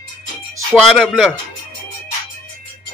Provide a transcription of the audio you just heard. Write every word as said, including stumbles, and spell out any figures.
Squad up left.